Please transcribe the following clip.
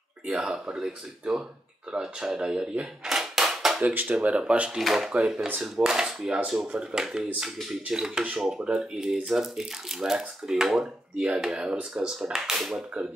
यहाँ पर देख सकते हो कितना अच्छा है ना यार ये। नेक्स्ट है मेरे पास टीम अप का ये पेंसिल बॉक्स। इसको यहाँ से ओपन करते हैं। इसके पीछे देखिए शार्पनर, इरेजर, एक वैक्स क्रेयॉन दिया गया है और इसका ढक्कन बंद कर दिया।